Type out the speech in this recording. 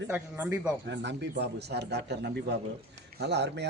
Doctor Nambi Babu. Nambi Babu sir, doctor Nambi Babu நல்லா அருமையாக.